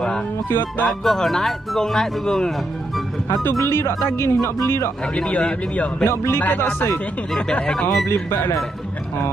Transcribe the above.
Oh, kiro tok. Gagoh naik turun, naik turun. Ha, tu beli dok tagi ni, nok beli dok? Nok beli bio, nok beli bio. Nok beli ke tok se? Beli beg lagi. Oh, beli beg lah. Oh.